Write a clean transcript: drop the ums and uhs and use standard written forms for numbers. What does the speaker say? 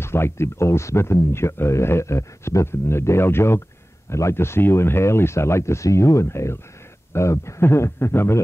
Like the old Smith and Dale joke. I'd like to see you inhale. He said, I'd like to see you inhale. Remember?